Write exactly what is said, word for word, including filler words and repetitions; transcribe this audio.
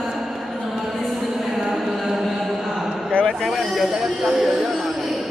Menempati sudut merah gelanggang A. Cewek-cewek yang biasanya tukang ya mana?